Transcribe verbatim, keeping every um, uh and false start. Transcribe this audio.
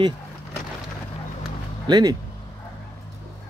Leni.